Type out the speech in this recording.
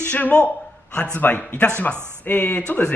種も発売いたします。ちょっとですね、